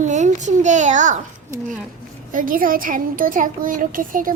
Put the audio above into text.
있는 침대예요. 여기서 잠도 자고 이렇게 새도.